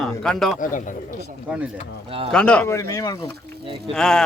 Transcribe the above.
കണ്ടോ? കണ്ടോ? ആ.